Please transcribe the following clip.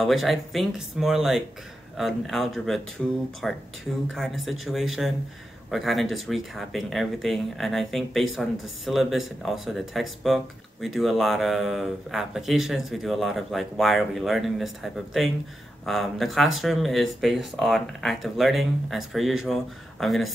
Which I think is more like an Algebra 2 part 2 kind of situation. We're kind of just recapping everything, and I think based on the syllabus and also the textbook, we do a lot of applications, we do a lot of like, why are we learning this type of thing? The classroom is based on active learning as per usual. I'm gonna